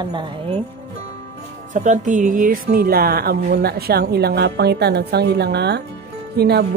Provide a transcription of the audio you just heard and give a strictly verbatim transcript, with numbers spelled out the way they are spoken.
Anay. Sa twenty years nila, amo na siya ang ilang nga pangitanan sang ilang nga hinabu.